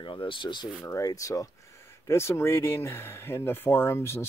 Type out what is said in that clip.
This just isn't right. So did some reading in the forums and